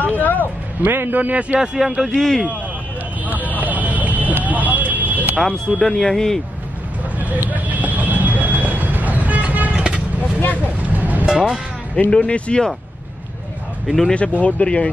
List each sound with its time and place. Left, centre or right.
0.0 s vehicle: left
0.8 s a man's voice: right
1.8 s speech: centre
2.1 s speech: centre
3.3 s vehicle: right
5.8 s speech: centre
7.2 s vehicle: right
10.9 s music: right
11.2 s speech: centre
12.1 s speech: left
14.0 s speech: left